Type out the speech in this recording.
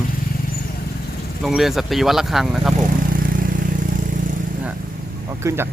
โรงเรียนสตรีวัดระฆังนะครับผม นะฮะก็ขึ้นจาก